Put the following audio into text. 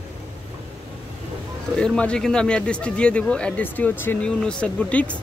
তো এর মাঝে কিন্তু আমি অ্যাড্রেসটি দিয়ে দেবো। অ্যাড্রেসটি হচ্ছে নিউ নুসরাত বুটিক্স।